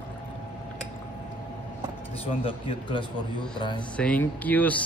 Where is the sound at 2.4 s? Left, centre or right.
Centre.